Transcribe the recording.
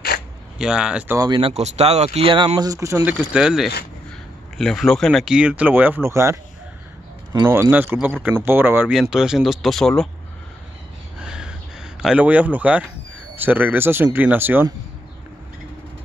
Ya estaba bien acostado. Aquí ya nada más es cuestión de que ustedes le aflojen aquí. Ahorita lo voy a aflojar. No, una disculpa porque no puedo grabar bien, estoy haciendo esto solo. Ahí lo voy a aflojar. Se regresa su inclinación.